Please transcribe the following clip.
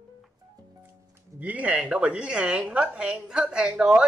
Dí hàng đâu mà dí hàng, hết hàng, hết hàng rồi.